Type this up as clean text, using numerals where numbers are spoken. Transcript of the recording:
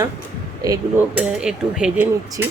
এগুলো একটু ভেজে নিচ্ছি।